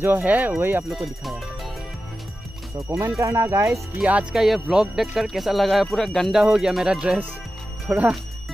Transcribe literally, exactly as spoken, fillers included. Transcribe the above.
जो है वही आप लोग को दिखाया। तो कमेंट करना गाइस कि आज का ये व्लॉग देखकर कैसा लगा है। पूरा गंदा हो गया मेरा ड्रेस थोड़ा।